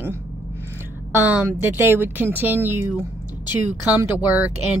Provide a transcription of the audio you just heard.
That they would continue to come to work and